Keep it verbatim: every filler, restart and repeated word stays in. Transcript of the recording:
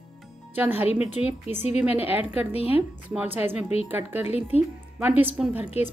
चंद हरी मिर्ची पीसी हुई मैंने ऐड कर दी हैं, स्मॉल साइज़ में बारीक कट कर ली थी। वन टीस्पून भर के।